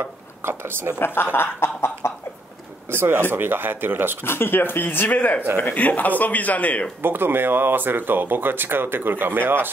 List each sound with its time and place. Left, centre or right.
0.4 s speech: right
0.9 s speech: left
3.0 s speech: right
4.2 s a man's voice: left
7.0 s speech: right